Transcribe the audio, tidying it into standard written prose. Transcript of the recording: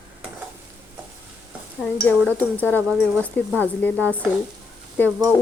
आणि जेवढा तुमचा रवा व्यवस्थित भाजलेला असेल तेव्हा.